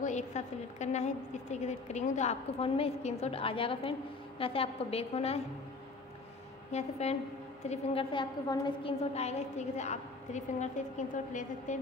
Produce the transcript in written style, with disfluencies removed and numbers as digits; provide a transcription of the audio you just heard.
को एक साथ सेलेक्ट करना है। इस तरीके से करेंगे तो आपके फ़ोन में स्क्रीनशॉट आ जाएगा फ्रेंड। यहाँ से आपको बैक होना है। यहाँ से फ्रेंड 3 फिंगर से आपके फ़ोन में स्क्रीनशॉट आएगा। इस तरीके से आप 3 फिंगर से स्क्रीनशॉट ले सकते हैं।